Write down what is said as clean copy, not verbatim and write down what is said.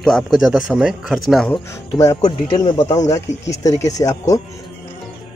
तो आपको ज़्यादा समय खर्च ना हो। तो मैं आपको डिटेल में बताऊंगा कि किस तरीके से आपको।